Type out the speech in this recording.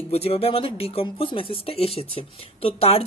যেভাবে আমাদের ডিকম্পোজ মেসেজটা এসেছে। তো তার